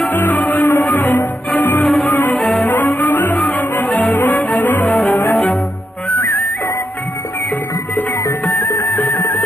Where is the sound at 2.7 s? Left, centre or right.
Left.